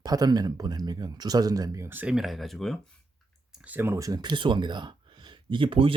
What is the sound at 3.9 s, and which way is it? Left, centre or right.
Speech, right.